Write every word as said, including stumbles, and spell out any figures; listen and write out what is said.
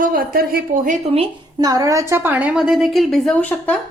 हवं तर हे पोहे तुम्ही नारळाच्या पाण्यामध्ये देखील भिजवू शकता.